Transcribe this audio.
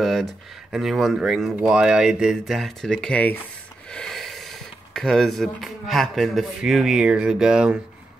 And you're wondering why I did that to the case. Because it happened a few years ago.